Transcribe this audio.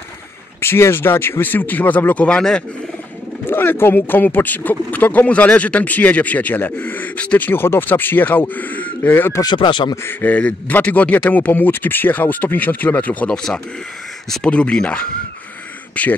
Przyjeżdżać, wysyłki chyba zablokowane. No ale komu zależy, ten przyjedzie, przyjaciele. W styczniu hodowca przyjechał, przepraszam, 2 tygodnie temu po młódki przyjechał 150 km hodowca spod Lublina.